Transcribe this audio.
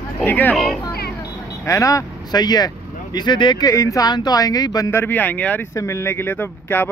ठीक है, है ना, सही है। इसे देख के इंसान तो आएंगे ही, बंदर भी आएंगे यार इससे मिलने के लिए। तो क्या।